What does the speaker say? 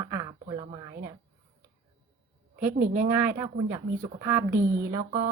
อาบผลไม้เนี่ย เทคนิคง่ายๆ ถ้าคุณอยากมีสุขภาพดีแล้วก็